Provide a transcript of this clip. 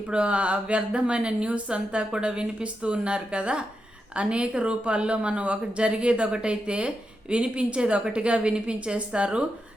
ఇప్పుడు ఆ వ్యర్థమైన న్యూస్ అంతా కూడా వినిపిస్తూ ఉన్నారు కదా. అనేక రూపాల్లో మనం ఒకటి జరిగేది ఒకటైతే వినిపించేది ఒకటిగా వినిపించేస్తారు.